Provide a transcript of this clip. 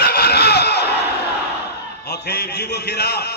অতএব যুবকেরা,